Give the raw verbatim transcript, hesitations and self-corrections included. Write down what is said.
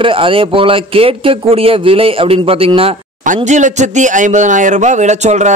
அதே போல் கேட்கக்கூடிய விலை அப்படின்னு பார்த்தீங்கன்னா அஞ்சு லட்சத்தி ஐம்பதனாயிரம் ரூபாய் விலை சொல்கிறார்.